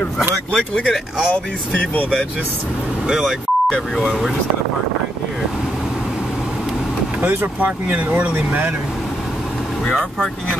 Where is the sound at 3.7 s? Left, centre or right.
Centre.